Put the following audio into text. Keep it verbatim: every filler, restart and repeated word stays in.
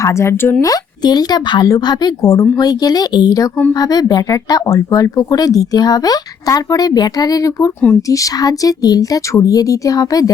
ভাজার জন্যে। তেলটা ভালোভাবে গরম হয়ে গেলে এই রকমভাবে ব্যাটারটা অল্প অল্প করে দিতে হবে। তারপরে ব্যাটারের উপর খুন্তির সাহায্যে তেলটা ছড়িয়ে দিতে হবে।